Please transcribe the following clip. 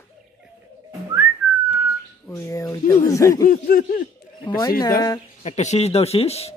ময়না। একটা শীষ দাও, শীষ।